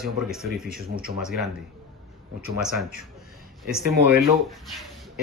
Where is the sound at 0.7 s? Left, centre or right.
Right.